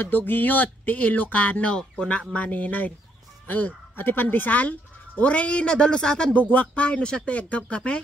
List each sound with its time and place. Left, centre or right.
0.0 s speech: left; by 6.4 s centre
6.5 s speech: left